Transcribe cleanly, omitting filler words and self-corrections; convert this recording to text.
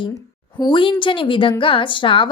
ఊహించని విధంగా.